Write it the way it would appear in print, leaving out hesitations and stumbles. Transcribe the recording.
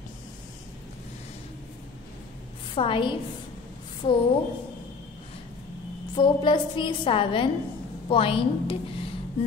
5 4 4 plus 3 7.